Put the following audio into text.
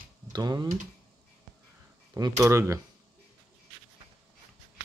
Dom.org.